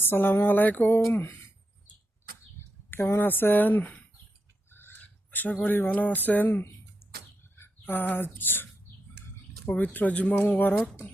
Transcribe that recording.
আসসালামু আলাইকুম, কেমন আছেন? আশা করি ভালো আছেন। আজ পবিত্র জুম্মা মুবারক।